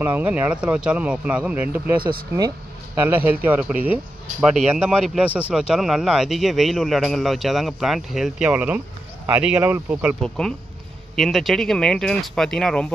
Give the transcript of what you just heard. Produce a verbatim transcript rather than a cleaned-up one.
ஆகுங்க, நிலத்துல வச்சாலும் ஓப்பன் ஆகும். ரெண்டு பிளேசஸ்க்குமே நல்ல ஹெல்த்தியாக வரக்கூடியது. பட் எந்த மாதிரி பிளேசஸில் வச்சாலும் நல்லா அதிக வெயில் உள்ள இடங்களில் வச்சாதாங்க பிளான்ட் ஹெல்த்தியாக வளரும், அதிக அளவில் பூக்கள் பூக்கும். இந்த செடிக்கு மெயின்டெனன்ஸ் பார்த்திங்கன்னா ரொம்ப.